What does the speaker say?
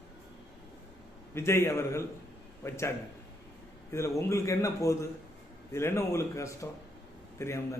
விஜய் அவர்கள் வச்சாங்க. இதில் உங்களுக்கு என்ன போகுது? இதில் என்ன உங்களுக்கு கஷ்டம் தெரியாமல் தான்.